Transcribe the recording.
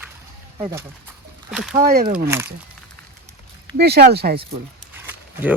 এই দেখো, এটা খাওয়া যাবে মনে হচ্ছে, বিশাল সাইজ কুল।